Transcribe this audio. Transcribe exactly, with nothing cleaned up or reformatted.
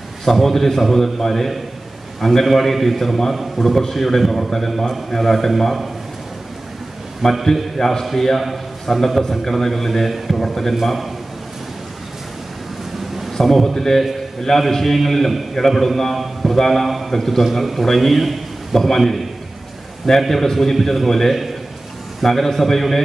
സഹോദരി സഹോദരന്മാരെ, അംഗൻവാടി ടീച്ചർമാർ, കുടുംബശ്രീയുടെ പ്രവർത്തകന്മാർ, നേതാക്കന്മാർ, മറ്റ് രാഷ്ട്രീയ സന്നദ്ധ സംഘടനകളിലെ പ്രവർത്തകന്മാർ, സമൂഹത്തിലെ എല്ലാ വിഷയങ്ങളിലും ഇടപെടുന്ന പ്രധാന വ്യക്തിത്വങ്ങൾ തുടങ്ങിയ ബഹുമാന്യരെ, നേരത്തെ ഇവിടെ സൂചിപ്പിച്ചതുപോലെ നഗരസഭയുടെ.